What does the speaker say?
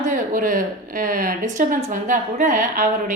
ஒரு டிஸ்டர்பன்ஸ் வந்தால் கூட அவருடைய.